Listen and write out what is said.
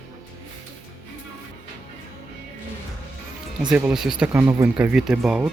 З'явилася ось така новинка від About.